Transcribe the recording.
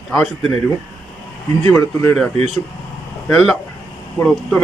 ആവശ്യത്തിന് എരിവും ഇഞ്ചി വെളുത്തുള്ളിയുടെ ആ ടേസ്റ്റും എല്ലാം കൂടെ ഒത്തിണങ്ങി.